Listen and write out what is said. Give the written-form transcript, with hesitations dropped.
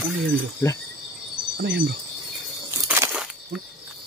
Ano yan, bro? La. Ano yan, bro?